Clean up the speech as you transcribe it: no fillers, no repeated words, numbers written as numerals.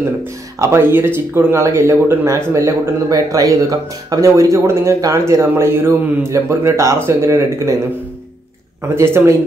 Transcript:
അപ്പോൾ ഈ ഒരു ചീറ്റ് കോഡും എല്ലാ കൂട്ടരും മാക്സിമം എല്ലാ കൂട്ടരും പോയി ട്രൈ ചെയ്ത് നോക്കാം. അപ്പോൾ ഞാൻ ഒരിക്കൽ കൂടെ നിങ്ങൾക്ക് കാണിച്ചു തരാം നമ്മളെ ഈ ഒരു ലംബോർഗിനി ടാറസ് എങ്ങനെയാണ് എടുക്കണതെന്ന്. അപ്പോൾ ജസ്റ്റ് നമ്മൾ.